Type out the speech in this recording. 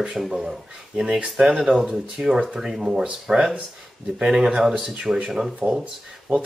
Below. In the extended, I'll do 2 or 3 more spreads, depending on how the situation unfolds. We'll